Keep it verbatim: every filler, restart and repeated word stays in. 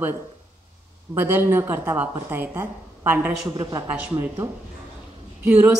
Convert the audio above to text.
ब बदल न करता वापरता येतात. पांढरा शुभ्र प्रकाश मिळतो. फ्ल्युरो.